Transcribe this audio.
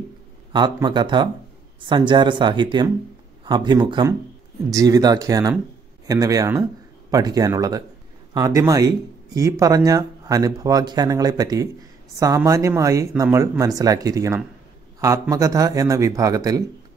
ആത്മകഥ, സഞ്ചാര സാഹിത്യം, അഭിമുഖം, ജീവിതാഖ്യാനം എന്നിവയാണ് പഠിക്കാനുള്ളത്. ആദ്യമായി ഈ പറഞ്ഞ അനുഭവാഖ്യാനങ്ങളെപ്പറ്റി സാമാന്യമായി നമ്മൾ മനസ്സിലാക്കിയിരിക്കണം. ആത്മകഥ എന്ന വിഭാഗത്തിൽ